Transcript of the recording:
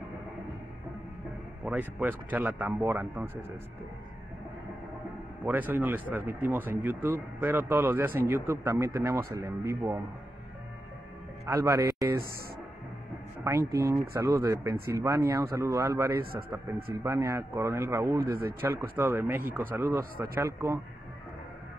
Por ahí se puede escuchar la tambora, entonces por eso hoy no les transmitimos en YouTube, pero todos los días en YouTube también tenemos el en vivo. Álvarez Painting, saludos desde Pensilvania, un saludo a Álvarez hasta Pensilvania. Coronel Raúl desde Chalco, Estado de México, saludos hasta Chalco.